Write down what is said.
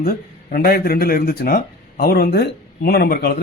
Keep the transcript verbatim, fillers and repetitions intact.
வந்து ரெண்டாயிரத்தி ரெண்டில் இருந்துச்சுன்னா அவர் வந்து மூணாம் நம்பர் காலத்தில்.